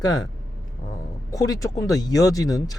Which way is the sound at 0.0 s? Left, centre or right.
Centre.